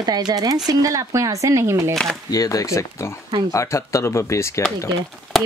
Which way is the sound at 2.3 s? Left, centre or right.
Left.